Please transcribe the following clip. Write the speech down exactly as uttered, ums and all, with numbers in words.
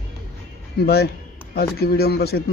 Bye. आज की video में बस इतना।